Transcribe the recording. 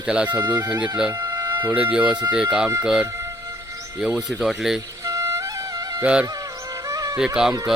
त्याला समजून सांगितलं, थोडे दिवस ते काम कर, व्यवस्थित वाटले तर ते काम कर.